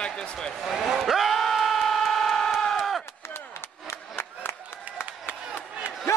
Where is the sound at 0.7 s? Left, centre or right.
Centre.